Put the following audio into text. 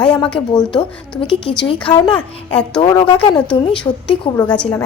আমাকে বলতো, তুমি কি কিছুই খাও না, এত রোগা কেন তুমি? সত্যি খুব রোগা ছিলাম।